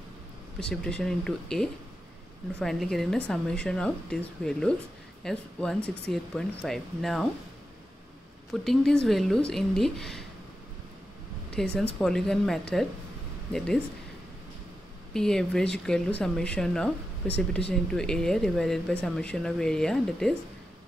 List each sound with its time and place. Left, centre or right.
0.6 s speech: centre
8.5 s speech: centre
11.5 s speech: centre
15.1 s speech: centre